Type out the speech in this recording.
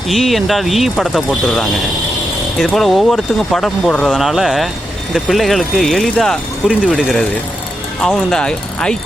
ஈ என்றால் ஈ படத்தை போட்டுடுறாங்க. இது போல் ஒவ்வொருத்தருக்கும் படம் போடுறதுனால இந்த பிள்ளைகளுக்கு எளிதாக புரிந்து விடுகிறது. அவங்க இந்த